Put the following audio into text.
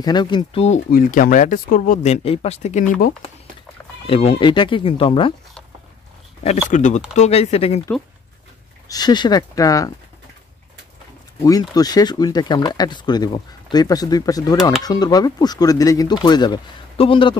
এখানেও কিন্তু উইলকে আমরা অ্যাটাচ করব, দেন এই পাশ থেকে নিব এবং এইটাকে কিন্তু আমরা অ্যাটাচ করে দেবো। তো গাইস এটা কিন্তু শেষের একটা উইল, তো শেষ উইলটাকে আমরা অ্যাটাচ করে দেবো। তো এই পাশে দুই পাশে ধরে অনেক সুন্দরভাবে পুশ করে দিলেই কিন্তু হয়ে যাবে। তো বন্ধুরা।